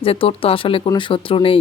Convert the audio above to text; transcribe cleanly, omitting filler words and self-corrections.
যে তোর তো আসলে কোনো শত্রু নেই।